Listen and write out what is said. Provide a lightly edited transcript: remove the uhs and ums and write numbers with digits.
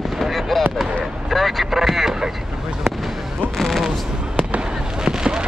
Хулиганами. Дайте проехать.